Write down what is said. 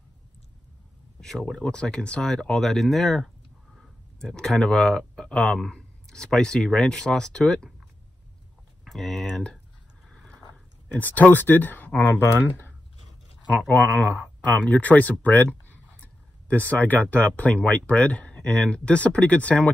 Show what it looks like inside. All that in there. That kind of a spicy ranch sauce to it. And it's toasted on a bun, on your choice of bread. This, I got plain white bread, and this is a pretty good sandwich.